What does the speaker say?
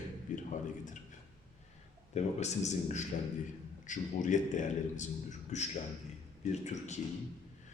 Bir hale getirip demokrasimizin güçlendiği, cumhuriyet değerlerimizin güçlendiği bir Türkiye'yi.